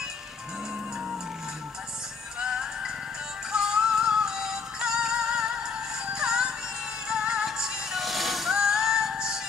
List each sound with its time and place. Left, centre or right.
2.4 s music: centre